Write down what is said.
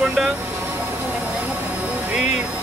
കൊണ്ട് ഈ.